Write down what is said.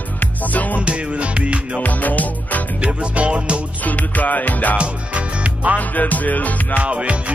Soon they will be no more, and every small notes will be crying out. 100 bills now in.